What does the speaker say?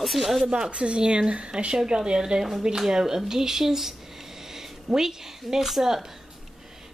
Some other boxes in. I showed y'all the other day on a video of dishes. We mess up.